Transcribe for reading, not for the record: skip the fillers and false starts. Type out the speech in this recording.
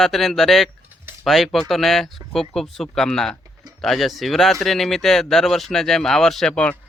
શિવરાત્રિની દરેક ભાઈ ભક્તોને ખૂબ ખૂબ શુભકામના. તો આજે શિવરાત્રિ નિમિત્તે દર વર્ષને જેમ આ વર્ષે પણ.